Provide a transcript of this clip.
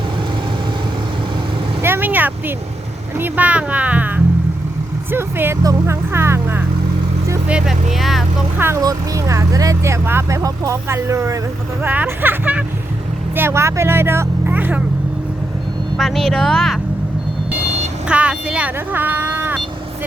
เนี่ยไม่อยากติดอันนี้บ้างอ่ะ ชื่อเฟซตรงข้างๆอ่ะ ชื่อเฟซแบบเนี้ยตรงข้างรถมิ่งอ่ะ จะได้แจกว้าไปพร้อมๆกันเลย แจกว้าไปเลยเด้อ มานี่เด้อ ค่ะเสร็จแล้วนะคะ